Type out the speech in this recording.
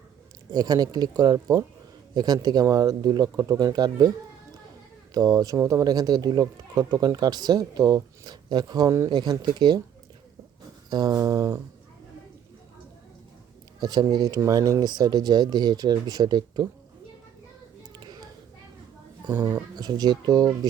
এখানে ক্লিক করার পর এখান থেকে আমার 2 লক্ষ টোকেন কাটবে। তো সম্ভবত আমার এখান থেকে 2 লক্ষ টোকেন কাটছে। তো এখন এখান থেকে আচ্ছা, আমি যদি একটু মাইনিং সাইডে যাই, দেখি এটার বিষয়টা একটু। আসলে যেহেতু।